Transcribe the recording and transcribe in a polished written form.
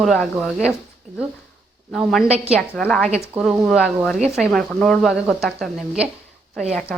ಆಗುವಾಗೆ ಇದು ನಾವು ಮಂಡಕ್ಕಿ ಆಗ್ತದಲ್ಲ, ಹಾಗೆ ಕುರುಮುರು ಆಗುವವರೆಗೆ ಫ್ರೈ ಮಾಡ್ಕೊಂಡು ನೋಡುವಾಗ ಗೊತ್ತಾಗ್ತದೆ ನಿಮಗೆ ಫ್ರೈ ಆಗ್ತಾ.